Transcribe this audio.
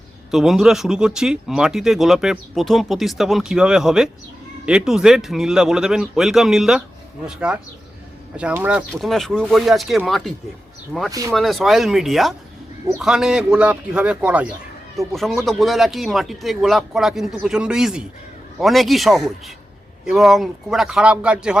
তো বন্ধুরা, শুরু করছি মাটিতে গোলাপের প্রথম প্রতিস্থাপন কিভাবে হবে, A to Z নীলদা বলে দেবেন। Welcome নীলদা। নমস্কার। আচ্ছা, আমরা প্রথমে শুরু করি আজকে মাটিতে। মাটি মানে সয়েল মিডিয়া, ওখানে গোলাপ কিভাবে করা যায়। তো প্রসঙ্গত বলে রাখি, মাটিতে গোলাপ করা কিন্তু প্রচণ্ড ইজি, অনেকই সহজ এবং খুব একটা খারাপ গাছ যে হয়।